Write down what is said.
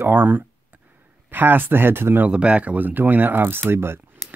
Arm past the head to the middle of the back. I wasn't doing that, obviously, but